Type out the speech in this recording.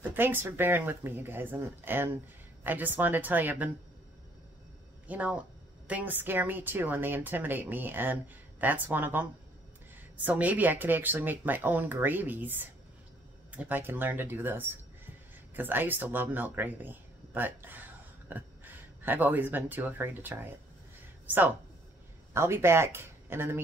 But thanks for bearing with me, you guys. And I just wanted to tell you, I've been, you know, things scare me too, and they intimidate me, and that's one of them. So maybe I could actually make my own gravies if I can learn to do this. Because I used to love milk gravy, but I've always been too afraid to try it. So I'll be back, and in the meantime,